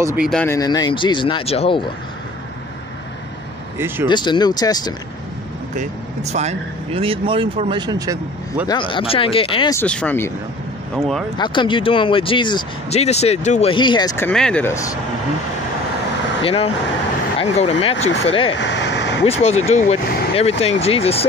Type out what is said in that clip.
To be done in the name of Jesus, not Jehovah. This is the New Testament. Okay, it's fine. You need more information, check website. No, I'm trying to get answers from you. You know? Don't worry. How come you doing what Jesus said, do what he has commanded us. You know, I can go to Matthew for that. We're supposed to do what everything Jesus said.